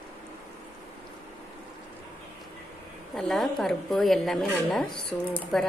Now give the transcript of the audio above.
நல்லா பருப்பு எல்லாமே நல்லா சூப்பராக.